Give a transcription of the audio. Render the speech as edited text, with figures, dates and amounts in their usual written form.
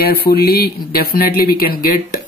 Carefully, definitely we can get.